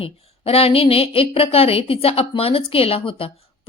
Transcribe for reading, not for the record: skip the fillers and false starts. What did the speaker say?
राणीने एक प्रकारे तिचा अपमानच केला होता.